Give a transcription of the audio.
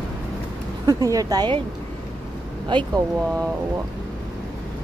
You're tired? Ay, kawawa.